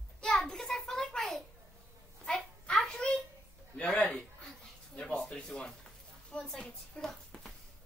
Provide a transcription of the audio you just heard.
Yeah, because I feel like my... I actually... You ready? Okay. Your ball. 3, 2, 1. 1 second. Here we go.